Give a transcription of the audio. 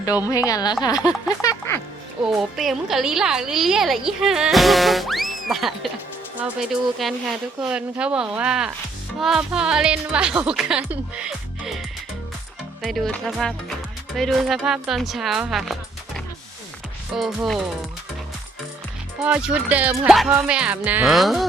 ดมให้กันแล้วค่ะ โอ้เปียมึงกับลีลาลีเลี่ยแหละอีห่า บายละเราไปดูกันค่ะทุกคนเขาบอกว่า พ่อพ่อเล่นว่าวกัน ไปดูสภาพตอนเช้าค่ะ โอ้โห พ่อชุดเดิมค่ะ พ่อไม่อาบน้ำ